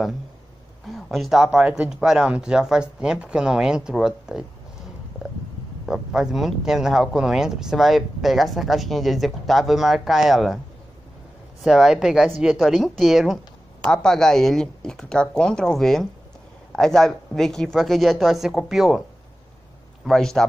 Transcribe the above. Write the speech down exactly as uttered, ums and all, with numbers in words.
Onde está a paleta de parâmetros. Já faz tempo que eu não entro, até... faz muito tempo na real que eu não entro. Você vai pegar essa caixinha de executável e marcar ela. Você vai pegar esse diretório inteiro, apagar ele e clicar control V. Aí você vai ver que foi aquele diretório que você copiou. Vai estar.